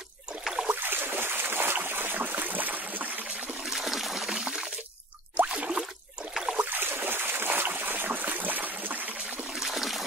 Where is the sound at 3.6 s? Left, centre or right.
Centre.